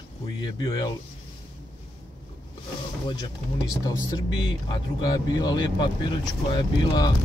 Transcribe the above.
Koji je bio, jel, vođa komunista u Srbiji, a druga je bila Lepa Perović koja je bila